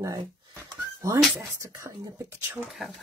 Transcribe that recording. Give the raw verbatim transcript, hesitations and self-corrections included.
No. Why is Esther cutting a big chunk out of